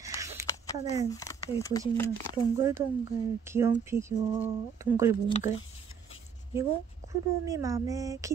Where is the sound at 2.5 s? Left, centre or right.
Centre.